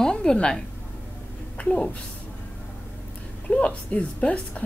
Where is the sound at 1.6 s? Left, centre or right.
Centre.